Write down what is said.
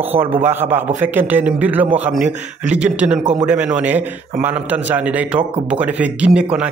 Xool bu baax a baax, bu fekkente ne mbir la moo xam ni lijjanti nañ ko mu demee noonee, maanaam Tanzanie day toog, bu ko defee Guinée Conakry.